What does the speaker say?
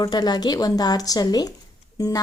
Total ಆಗಿ ಒಂದು ಆರ್ಚಲ್ಲಿ.